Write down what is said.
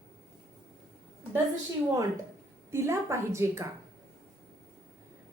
Does she want? तिला पाहिजे का?